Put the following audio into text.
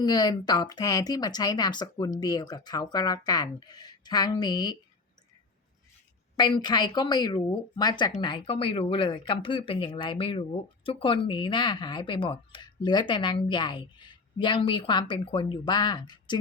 เงินตอบแทนที่มาใช้นามสกุลเดียวกับเขาก็แล้วกัน ทั้งนี้ เป็นใครก็ไม่รู้ มาจากไหนก็ไม่รู้เลย กำพืชเป็นอย่างไรไม่รู้ ทุกคนหนีหน้าหายไปหมด เหลือแต่นางใหญ่ ยังมีความเป็นคนอยู่บ้างจึง